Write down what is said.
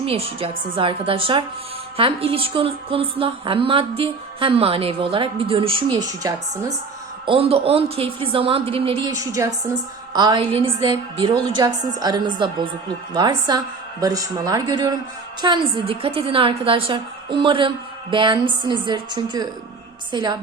Yaşayacaksınız arkadaşlar. Hem ilişki konusunda hem maddi hem manevi olarak bir dönüşüm yaşayacaksınız. 10'da 10 keyifli zaman dilimleri yaşayacaksınız. Ailenizle bir olacaksınız. Aranızda bozukluk varsa barışmalar görüyorum. Kendinize dikkat edin arkadaşlar. Umarım beğenmişsinizdir. Çünkü Sela.